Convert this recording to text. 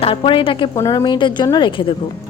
তারপরে এটাকে 15 মিনিটের জন্য রেখে দেবো।